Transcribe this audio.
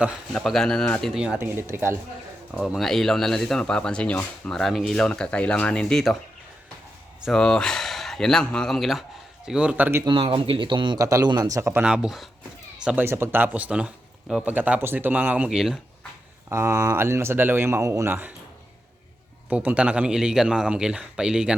Napagana na natin ito yung ating electrical. O, mga ilaw na lang dito, napapansin nyo. Maraming ilaw na kakailanganin dito. So, yan lang mga kamukil. No? Siguro target ko mga kamukil itong Catalunan sa Kapanabo. Sabay sa pagtapos to, no? O, pagkatapos nito mga kamukil, alin man sa dalawa yung mauuna, pupunta na kaming Iligan mga kamukil. Pailigan.